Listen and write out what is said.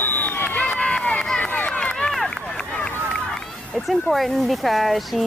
It's important because she